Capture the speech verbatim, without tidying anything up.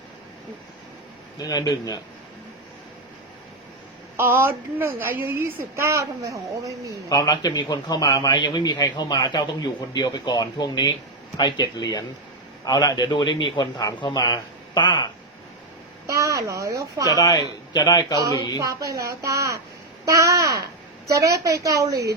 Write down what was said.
ยังไงหนึ่งอ่ะ อ๋อหนึ่งอายุยี่สิบเก้าทำไมของโอไม่มี ความรักจะมีคนเข้ามาไหมยังไม่มีใครเข้ามาเจ้าต้องอยู่คนเดียวไปก่อนช่วงนี้ไพ่เจ็ดเหรียญเอาละเดี๋ยวดูได้มีคนถามเข้ามา ต้า ต้าเหรอแล้วฟ้า จะได้จะได้เกาหลี อ๋อฟ้าไปแล้วต้า ต้า จะได้ไปเกาหลี